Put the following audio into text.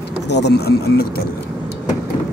اضغط النقطة.